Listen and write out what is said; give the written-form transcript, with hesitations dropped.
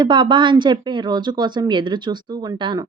బాబా అని చెప్పే రోజు కోసం ఎదురు చూస్తూ ఉంటాను.